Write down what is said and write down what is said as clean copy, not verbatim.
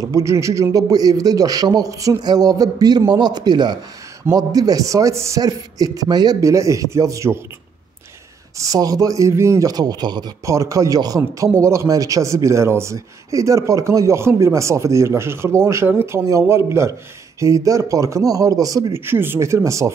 Bugünkü gündə bu evdə yaşamaq üçün əlavə 1 manat belə maddi vəsait sərf etməyə belə ehtiyac yoxdur. Sağda evin yataq otağıdır. Parka yaxın, tam olaraq mərkəzi bir ərazi. Heydər Parkına yaxın bir məsafədə yerləşir. Xırdalan şəhərini tanıyanlar bilər. Heydər Parkına hardasa bir 200 metr məsafə.